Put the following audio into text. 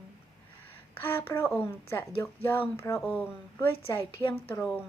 ข้าพระองค์จะยกย่องพระองค์ด้วยใจเที่ยงตรง